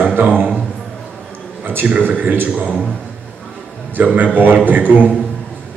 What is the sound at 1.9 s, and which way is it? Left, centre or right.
Speech, right.